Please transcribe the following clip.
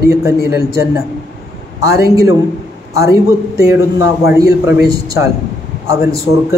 ത്വരീഖൻ ഇലൽ ജന്ന. ആരെങ്കിലും അറിവ് തേടുന്ന വഴിയിൽ പ്രവേശിച്ചാൽ അവൻ സ്വർഗ.